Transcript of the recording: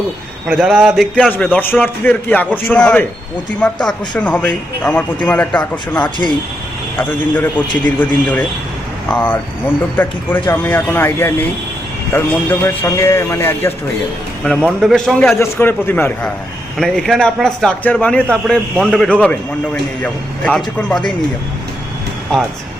মানে যারা দেখতে আসবে দর্শনার্থীদের কি আকর্ষণ হবে? প্রতিমার তো আকর্ষণ হবেই, আমার প্রতিমার একটা আকর্ষণ আছেই, এতদিন ধরে করছি, দীর্ঘদিন ধরে। আর মণ্ডপটা কি করেছে আমি এখনো আইডিয়া নেই, তবে মণ্ডপের সঙ্গে মানে অ্যাডজাস্ট হয়ে যাবে। মানে মণ্ডপের সঙ্গে অ্যাডজাস্ট করে প্রতিমা আর কি। হ্যাঁ। মানে এখানে আপনারা স্ট্রাকচার বানিয়ে তারপরে মণ্ডপে ঢোকাবেন? মণ্ডপে নিয়ে যাবো, কিছুক্ষণ বাদেই নিয়ে যাবো। আচ্ছা।